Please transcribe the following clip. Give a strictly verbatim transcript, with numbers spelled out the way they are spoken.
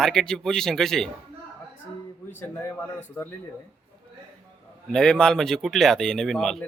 मार्केटची पोझिशन कशी आहे? आजची पोझिशन नव्या मालाला सुधारलेली आहे. नवे माल म्हणजे कुठले आता हे नवीन माल?